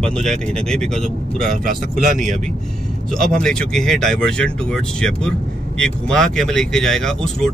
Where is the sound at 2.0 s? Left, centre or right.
Right.